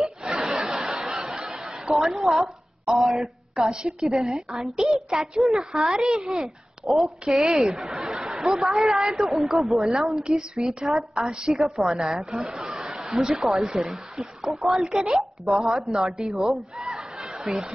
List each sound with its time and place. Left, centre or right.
0.0 s laughter: centre
1.1 s snicker: centre
3.7 s speech: centre
6.8 s speech: centre
9.8 s speech: centre
11.6 s speech: centre
16.7 s chatter: centre